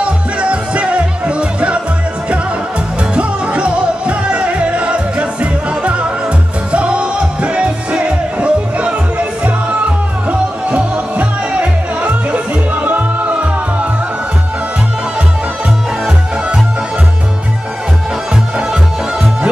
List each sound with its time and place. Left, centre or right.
0.0 s music: right
3.2 s music: right
10.7 s music: right